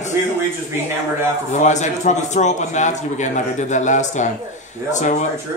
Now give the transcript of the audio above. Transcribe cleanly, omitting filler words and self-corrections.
We'd just be hammered after. Otherwise, I'd probably throw up on Matthew again like I did that last time. Yeah, so that's very true.